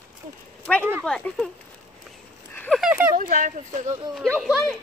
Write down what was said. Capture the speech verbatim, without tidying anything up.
Right in the butt. Your phone's waterproof, so don't go. Yo, what?